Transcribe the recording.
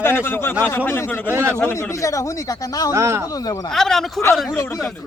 বিষয়টা হুনি কাকা, না হুনি তো বুঝুন যাবো না। আবার আপনি খুঁড়ো।